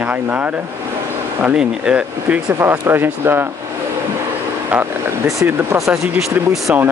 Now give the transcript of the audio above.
Rainara. Aline, eu queria que você falasse para a gente do processo de distribuição, né?